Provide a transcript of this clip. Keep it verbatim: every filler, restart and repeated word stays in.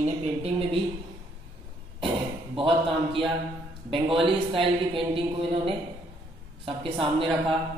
ने पेंटिंग में भी बहुत काम किया। बंगाली स्टाइल की पेंटिंग को इन्होंने सबके सामने रखा।